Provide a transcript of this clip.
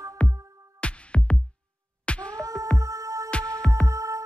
(no speech)